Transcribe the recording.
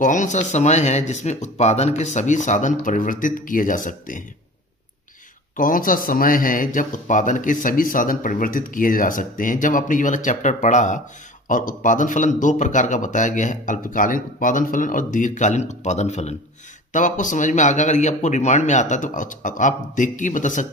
कौन सा समय है जिसमें उत्पादन के सभी साधन परिवर्तित किए जा सकते हैं? कौन सा समय है जब उत्पादन के सभी साधन परिवर्तित किए जा सकते हैं? जब आपने ये वाला चैप्टर पढ़ा और उत्पादन फलन दो प्रकार का बताया गया है, अल्पकालीन उत्पादन फलन और दीर्घकालीन उत्पादन फलन, तब आपको समझ में आ गया। अगर ये आपको रिमांड में आता तो आप देख के बता सकते।